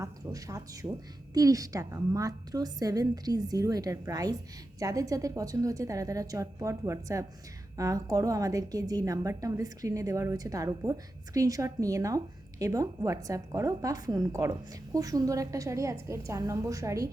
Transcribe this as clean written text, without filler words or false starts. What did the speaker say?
মাত্র 730 টাকা, মাত্র 730 এটার প্রাইস। যাদের যাদের পছন্দ হচ্ছে তারা তারা চটপট হোয়াটসঅ্যাপ করো আমাদেরকে, যেই নাম্বারটা আমাদের স্ক্রিনে দেওয়া রয়েছে তার উপর স্ক্রিনশট নিয়ে নাও এবং হোয়াটসঅ্যাপ করো বা ফোন করো। খুব সুন্দর একটা শাড়ি, আজকের 4 নম্বর শাড়ি।